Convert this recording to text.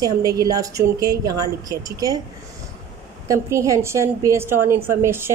हमने ये लफ्ज़ चुन के यहाँ लिखे, ठीक है। Comprehension based on information.